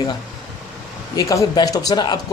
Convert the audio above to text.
ये काफ़ी best option है आपको।